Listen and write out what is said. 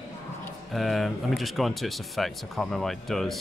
Let me just go into its effects. I can't remember what it does.